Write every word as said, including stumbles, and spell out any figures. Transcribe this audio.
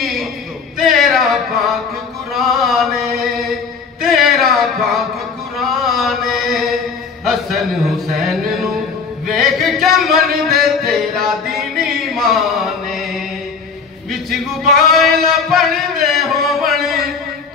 तेरा पाक कुरान, तेरा पाक कुरान। हसन हुसैन नू वेख के मनदे तेरा दीन ईमान। विच गुबाइल पढ़दे होवण।